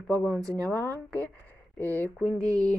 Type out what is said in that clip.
Poco non segnava anche, e quindi.